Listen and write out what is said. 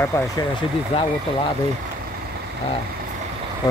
Para agilizar o outro lado aí. Ah.